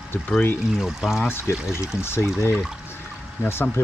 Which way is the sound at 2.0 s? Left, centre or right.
Left.